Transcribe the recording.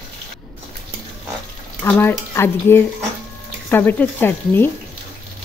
আমার আজকের টমেটোর চাটনি।